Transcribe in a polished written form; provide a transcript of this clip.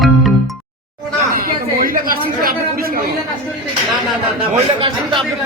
মহিলা কাস্টডিতে আপনি পুলিশ কেন? মহিলা কাস্টডিতে আপনি।